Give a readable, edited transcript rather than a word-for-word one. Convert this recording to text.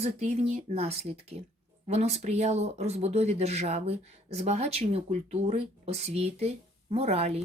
Позитивні наслідки. Воно сприяло розбудові держави, збагаченню культури, освіти, моралі.